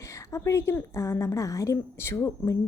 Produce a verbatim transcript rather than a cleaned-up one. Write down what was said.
അപ്പോഴേക്കും നമ്മുടെ ആര്യം ഷൂ.